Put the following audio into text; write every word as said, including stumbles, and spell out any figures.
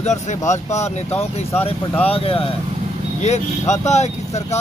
से भाजपा नेताओं के इशारे पर ढाया गया है। ये दिखाता है कि सरकार।